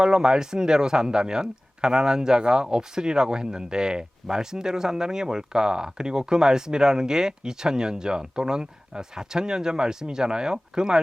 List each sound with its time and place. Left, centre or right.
0.0 s speech: centre